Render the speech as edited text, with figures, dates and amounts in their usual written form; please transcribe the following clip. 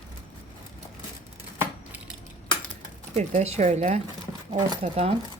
Bir de şöyle ortadan.